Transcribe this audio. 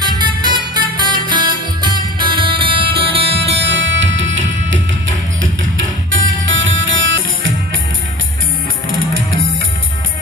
(no speech)